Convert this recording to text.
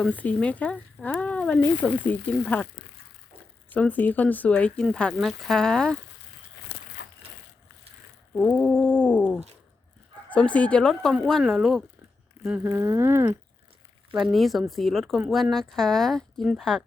มศรีไหมคะวันนี้สมศรีกินผัก สมศรีคนสวยกินผักนะคะ โอ้ สมศรีจะลดความอ้วนเหรอลูก อือหือ วันนี้สมศรีลดความอ้วนนะคะ กินผัก